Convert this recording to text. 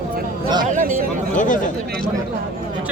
Okay sir.